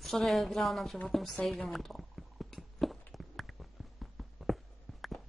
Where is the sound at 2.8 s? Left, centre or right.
Centre.